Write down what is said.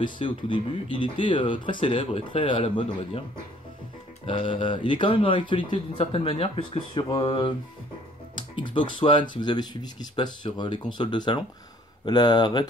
PC au tout début, il était très célèbre et très à la mode, on va dire. Il est quand même dans l'actualité d'une certaine manière, puisque sur Xbox One, si vous avez suivi ce qui se passe sur les consoles de salon, la